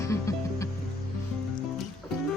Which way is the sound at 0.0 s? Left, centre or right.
Centre.